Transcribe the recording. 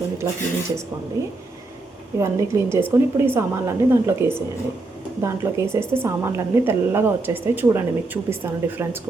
ఇట్లా క్లీన్ చేసుకోండి. ఇవన్నీ క్లీన్ చేసుకొని ఇప్పుడు ఈ సామాన్లన్నీ దాంట్లోకి వేసేయండి. దాంట్లోకి వేసేస్తే సామాన్లన్నీ తెల్లగా వచ్చేస్తాయి. చూడండి, మీకు చూపిస్తాను డిఫరెన్స్.